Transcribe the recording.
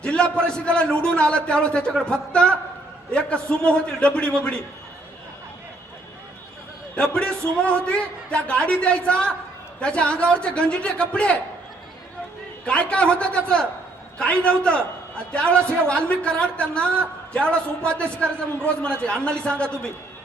जिल्हा परिषदेला निवडून आला त्यावेळेस त्याच्याकडे फक्त एक सुमो होती, डबडी बबडी डबडी सुमो होती. त्या गाडी द्यायचा, त्याच्या अंगावरचे गंजिटे कपडे, काय काय होतं त्याचं, काही नव्हतं. आणि त्यावेळेस हे वाल्मिक कराड त्यांना ज्यावेळेस उपाध्यक्ष करायचं म्हणून रोज म्हणायचे, अण्णाली सांगा तुम्ही.